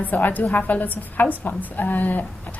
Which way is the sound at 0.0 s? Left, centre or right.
Left.